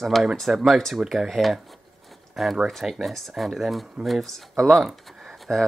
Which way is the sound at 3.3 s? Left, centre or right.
Centre.